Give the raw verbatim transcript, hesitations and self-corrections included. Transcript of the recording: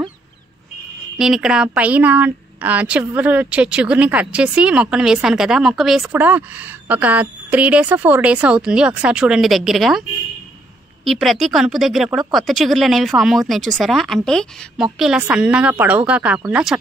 నేను ఇక్కడ పైన చివరి వచ్చే చిగురిని కట్ చేసి మొక్కను వేశాను కదా. మొక్క వేసి కూడా ఒక three days four days అవుతుంది. ఒకసారి చూడండి దగ్గరగా, ఈ ప్రతి కనుపు దగ్గర కూడా కొత్త చిగుర్లు అనేవి ఫామ్ అవుతున్నాయి చూసారా. అంటే మొక్క ఇలా సన్నగా పొడవుగా కాకుండా.